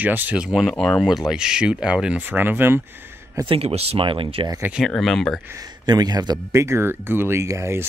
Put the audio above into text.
Just his one arm would like shoot out in front of him. I think it was Smiling Jack. I can't remember. Then we have the bigger Ghoulie guys.